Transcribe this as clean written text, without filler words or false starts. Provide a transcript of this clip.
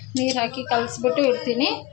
ನೀರು ಹಾಕಿ ಕಲಿಸ್ಬಿಟ್ಟು ಇಡ್ತೀನಿ.